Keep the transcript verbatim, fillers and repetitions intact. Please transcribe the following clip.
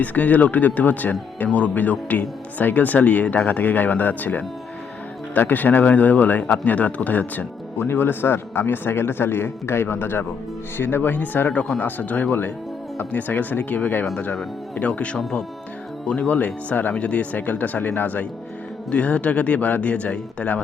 স্ক্রিনে যে লোকটি দেখতে পাচ্ছেন, এই মুরব্বী লোকটি সাইকেল চালিয়ে ঢাকা থেকে গাইবান্ধা যাচ্ছিলেন। তাকে সেনাবাহিনী ধরে বলে, আপনি এত রাত কোথায় যাচ্ছেন? উনি বলে, স্যার, আমি এই সাইকেলটা চালিয়ে গাইবান্ধা যাব। সেনাবাহিনী স্যার তখন আশ্চর্য হয়ে বলে, আপনি সাইকেল চালিয়ে কীভাবে গাইবান্ধা যাবেন, এটাও কি সম্ভব? উনি বলে, স্যার, আমি যদি এই সাইকেলটা চালিয়ে না যাই, দুই হাজার টাকা দিয়ে ভাড়া দিয়ে যাই, তাহলে আমার।